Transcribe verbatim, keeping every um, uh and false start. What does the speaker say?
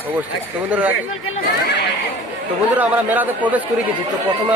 অবশ্যই। তো বন্ধুরা তো বন্ধুরা আমরা মেলাতে প্রবেশ করে গেছি। তো প্রথমে।